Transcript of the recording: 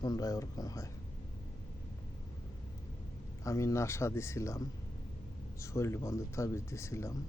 পুনরায় ওরকম হয়। আমি নাশা দিছিলাম, শরীর বন্ধ তাবিজ দিছিলাম।